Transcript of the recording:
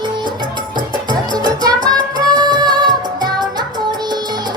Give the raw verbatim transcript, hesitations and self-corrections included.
নতুন জামা ফ্রক দাও না পরি।